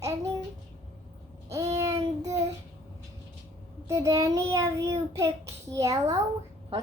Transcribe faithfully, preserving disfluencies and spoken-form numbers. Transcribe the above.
Any and uh, did any of you pick yellow?